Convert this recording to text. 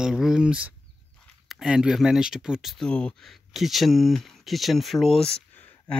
Rooms, and we have managed to put the kitchen floors.